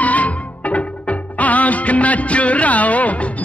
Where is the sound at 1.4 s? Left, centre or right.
Left.